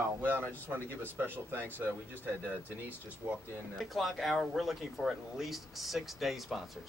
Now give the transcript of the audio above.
Well, and I just wanted to give a special thanks. We just had Denise just walked in. O'clock hour, we're looking for at least 6 day sponsors.